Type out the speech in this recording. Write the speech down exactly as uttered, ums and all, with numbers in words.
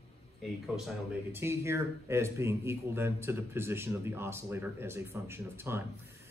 A cosine omega t here as being equal then to the position of the oscillator as a function of time.